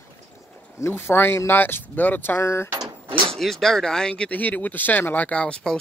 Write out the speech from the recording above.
New frame notch, better turn. It's dirty. I ain't get to hit it with the chamois like I was supposed.